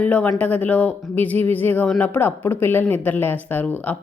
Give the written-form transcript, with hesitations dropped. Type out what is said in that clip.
వంటగదిలో బిజీ బిజీగా ఉన్నప్పుడు అప్పుడు పిల్లలు నిద్రలేస్తారు.